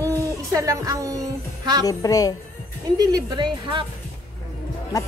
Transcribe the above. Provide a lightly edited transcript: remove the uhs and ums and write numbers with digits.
Isa lang ang half. Libre. Hindi libre, half.